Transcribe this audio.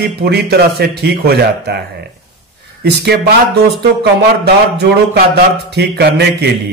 पूरी तरह से ठीक हो जाता है। इसके बाद दोस्तों कमर दर्द, जोड़ों का दर्द ठीक करने के लिए।